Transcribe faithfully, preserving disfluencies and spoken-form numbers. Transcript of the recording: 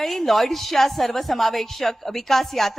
लॉइड्सच्या सर्वसमावेशक विकास यात्रा.